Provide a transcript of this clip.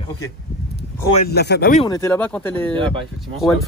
Ok. Roald la ferme. Bah oui, on était là-bas quand elle est. Là-bas, effectivement. Roald.